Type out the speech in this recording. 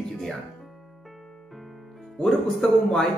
ഒരു പുസ്തകവും.